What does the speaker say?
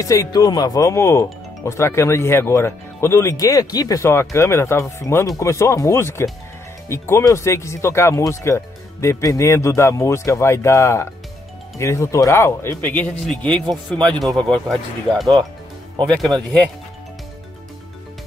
Isso aí, turma, vamos mostrar a câmera de ré agora. Quando eu liguei aqui, pessoal, a câmera tava filmando, começou uma música. E como eu sei que se tocar a música, dependendo da música, vai dar direito autoral, eu peguei, já desliguei e vou filmar de novo agora com o rádio desligado, ó. Vamos ver a câmera de ré?